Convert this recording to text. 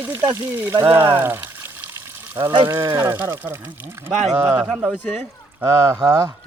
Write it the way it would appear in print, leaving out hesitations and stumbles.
দিতাছি ভাইজান। হ্যালো রে। খারো খারো খারো ভাই, মাথা ঠান্ডা হইছে? হ্যাঁ হ্যাঁ।